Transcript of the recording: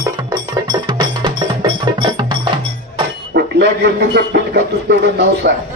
कुठल्या गिरणीचं पीठ खातोस तेवढं नाव सांग.